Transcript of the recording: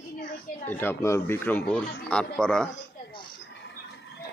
এটা আপনার বিক্রমপুর আটপাড়া।